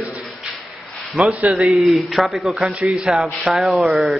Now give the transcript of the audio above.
Most of the tropical countries have tile or